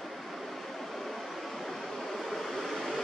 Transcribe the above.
(no speech)